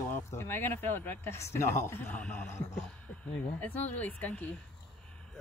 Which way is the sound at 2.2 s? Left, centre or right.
Left.